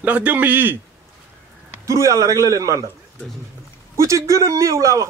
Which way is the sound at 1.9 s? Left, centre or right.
Right.